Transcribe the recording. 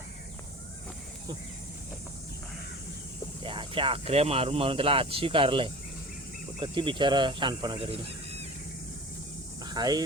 त्याच्या आकऱ्या मारून मारून त्याला आजशी कारलाय. किती बिचारा शानपणा करील. हाय.